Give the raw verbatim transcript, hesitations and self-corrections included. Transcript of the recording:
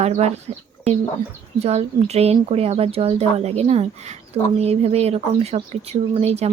বারবার জল ড্রেন করে আবার জল দেওয়া লাগে না, তো আমি এইভাবে এরকম সব কিছু মানে।